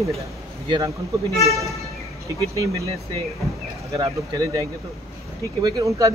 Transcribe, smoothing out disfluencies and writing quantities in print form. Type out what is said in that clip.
मिला, विजय रांगखोल को भी नहीं मिला। टिकट नहीं मिलने से अगर आप लोग चले जाएंगे तो ठीक है, लेकिन उनका।